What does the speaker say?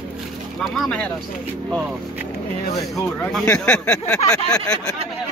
My mama had us. Oh, you have a quarter. I get it.